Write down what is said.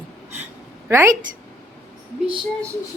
Right? বিশ্বাসই।